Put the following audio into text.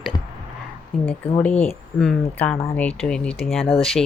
നിങ്ങൾക്കും കൂടി കാണാനായിട്ട് വേണ്ടിയിട്ട് ഞാനത്.